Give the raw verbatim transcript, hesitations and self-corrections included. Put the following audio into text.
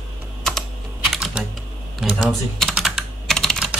Đây, ngày tháng năm sinh.